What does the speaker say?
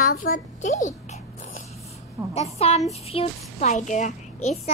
Lava Jake. The sun's fuse spider is.